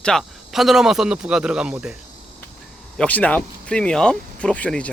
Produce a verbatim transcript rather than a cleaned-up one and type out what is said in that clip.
자, 파노라마 선루프가 들어간 모델. 역시나 프리미엄 풀옵션이죠.